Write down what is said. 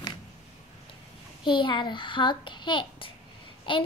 He had a hug hat and